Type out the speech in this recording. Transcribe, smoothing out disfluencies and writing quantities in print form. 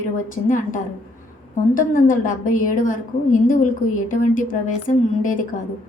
వచ్చింది అంటారు. 1977 వరకు హిందువులకు ఎటువంటి ప్రవేశం ఉండేది కాదు.